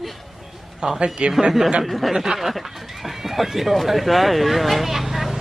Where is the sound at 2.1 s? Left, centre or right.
Centre.